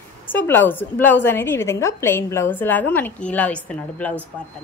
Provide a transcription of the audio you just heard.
So blouse అనేది ఈ విధంగా ప్లెయిన్ బ్లౌజ్ లాగా మనకి ఇలా ఇస్తున్నాడు బ్లౌజ్ పార్ట్.